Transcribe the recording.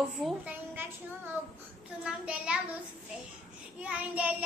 Eu tenho um gatinho novo, que o nome dele é Lucifer. E ainda ele